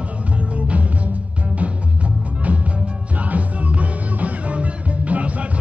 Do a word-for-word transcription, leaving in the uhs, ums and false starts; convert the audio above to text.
A little bit. Just a little, little bit. 'Cause I